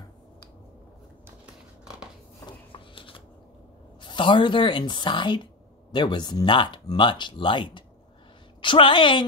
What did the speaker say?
Farther inside, there was not much light. Triangle.